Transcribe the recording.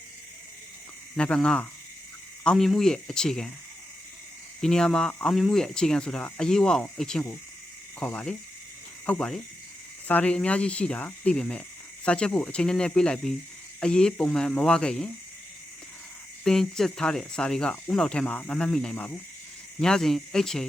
နံပါတ်5အောင်မြင်မှုရဲ့အခြေခံ။ဒီနေရာမှာအောင်မြင်မှုရဲ့အခြေခံဆိုတာအရေးဝအောင်အိပ်ခြင်းကိုခေါ်ပါတယ်ဟုတ်ပါတယ်စာတွေအများကြီးရှိတာသိပေမဲ့စာကျက်ဖို့အချိန်နည်းနည်းပေးလိုက်ပြီးအရေးပုံမှန်မဝခဲ့ရင်သင်ကျက်ထားတဲ့စာတွေကဦးနှောက်ထဲမှာမမှတ်မိနိုင်ပါဘူး။ညစဉ်အိပ်ချိန်။